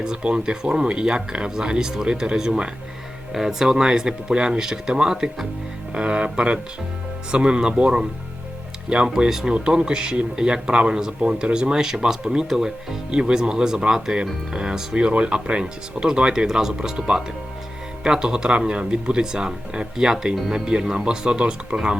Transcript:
Заповнити форму і як взагалі створити резюме. Це одна із найпопулярніших тематик перед самим набором. Я вам поясню тонкощі, як правильно заповнити резюме, щоб вас помітили і ви змогли забрати свою роль Apprentice. Отож, давайте відразу приступати. 5 травня відбудеться п'ятий набір на амбасадорську програму.